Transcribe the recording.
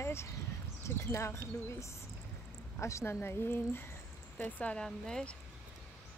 Չքնաղ լույս, աշնանային տեսարաններ։